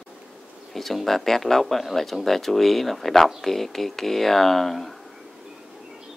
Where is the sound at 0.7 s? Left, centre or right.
Centre.